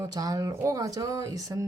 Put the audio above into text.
잘 오가져 있습니다.